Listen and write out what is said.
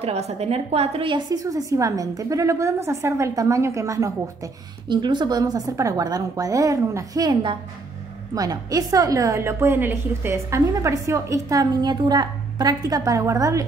Otra vas a tener 4 y así sucesivamente, pero lo podemos hacer del tamaño que más nos guste. Incluso podemos hacer para guardar un cuaderno, una agenda. Bueno, eso lo pueden elegir ustedes. A mí me pareció esta miniatura práctica para guardar.